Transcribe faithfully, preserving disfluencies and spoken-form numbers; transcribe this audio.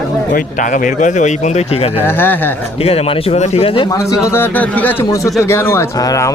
ওই টাকা বের করেছে ওই পর্যন্তই ঠিক আছে। হ্যাঁ হ্যাঁ হ্যাঁ। ঠিক আছে, মানসিকতা ঠিক আছে। মানসিকতাটা ঠিক আছে, মনুষ্যত্ব জ্ঞানও আছে। আর।